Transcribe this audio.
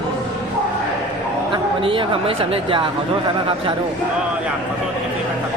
อ่ะวันนี้ยังทำไม่สำเร็จอยากขอโทษใครบ้างครับชาโด ก็อยากขอโทษ FC แฟนคลับ